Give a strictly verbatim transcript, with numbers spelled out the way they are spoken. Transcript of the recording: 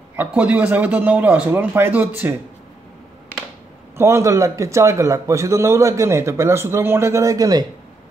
આખો દિવસ હવે તો નવરા હશો, ઓલાનો ફાયદો જ છે. ત્રણ કલાક કે ચાર કલાક પછી તો નવરા કે નહીં? તો પહેલાં સૂત્ર મોઢે કરાય કે નહીં?